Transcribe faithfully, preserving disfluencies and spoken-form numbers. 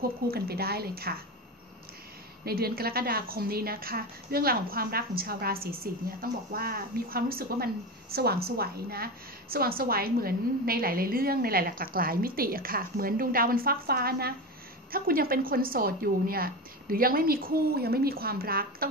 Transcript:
ควบคู่กันไปได้เลยค่ะ ในเดือนกรกฎาคมนี้นะคะ เรื่องราวของความรักของชาวราศีสิงห์เนี่ยต้องบอกว่ามีความรู้สึกว่ามันสว่างไสวนะ สว่างไสวเหมือนในหลาย ๆ เรื่องในหลายๆหลากหลายมิติอะค่ะ เหมือนดวงดาวบนฟากฟ้านะ ถ้าคุณยังเป็นคนโสดอยู่เนี่ย หรือยังไม่มีคู่ยังไม่มีความรักต้อง